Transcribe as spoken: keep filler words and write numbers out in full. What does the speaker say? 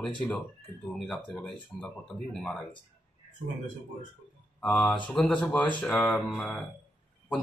ছিল, কিন্তু উনি রাত্রেবেলায় সন্ধ্যার পরটা দিয়ে উনি মারা গেছে। সুখেন দাসের বয়স কত? আহ, সুখেন দাসের বয়স আম,